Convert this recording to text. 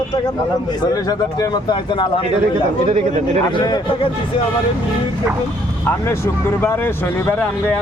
40,000 টাকার মতো আইছেন, আলহামদুলিল্লাহ। এটা রেখে দেন, এটা রেখে দেন, এটা রেখে দেন। আপনি শুক্রবারে শনিবারে আমগে।